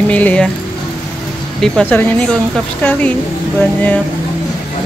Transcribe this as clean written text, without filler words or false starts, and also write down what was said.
Milih ya. Di pasarnya ini lengkap sekali, banyak.